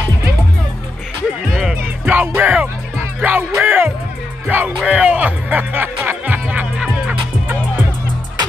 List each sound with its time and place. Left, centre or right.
1.5 s music: centre
2.0 s music: right